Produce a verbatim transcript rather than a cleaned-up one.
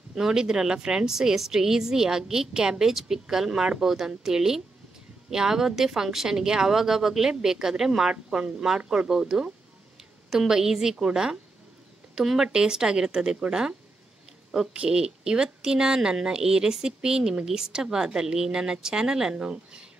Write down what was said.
ನೋಡಿದ್ರಲ್ಲ ಫ್ರೆಂಡ್ಸ್, ಎಷ್ಟು ಈಸಿಯಾಗಿ ಕ್ಯಾಬೇಜ್ ಪಿಕ್ಕಲ್ ಮಾಡ್ಬೋದಂತೇಳಿ. ಯಾವುದೇ ಫಂಕ್ಷನ್ಗೆ ಆವಾಗವಾಗಲೇ ಬೇಕಾದರೆ ಮಾಡ್ಕೊಂಡು ಮಾಡ್ಕೊಳ್ಬೋದು. ತುಂಬ ಈಸಿ ಕೂಡ, ತುಂಬ ಟೇಸ್ಟ್ ಆಗಿರ್ತದೆ ಕೂಡ. ಓಕೆ, ಇವತ್ತಿನ ನನ್ನ ಈ ರೆಸಿಪಿ ನಿಮಗೆ ಇಷ್ಟವಾದಲ್ಲಿ ನನ್ನ ಚಾನಲನ್ನು